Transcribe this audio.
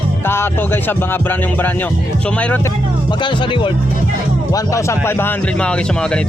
Kato guys, sa mga brand yung brand nyo. So mayroon magkano sa DeWalt? 1,500 mga guys sa mga ganito.